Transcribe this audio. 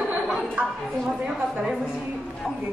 あ、すいません、よかったら MC 音源。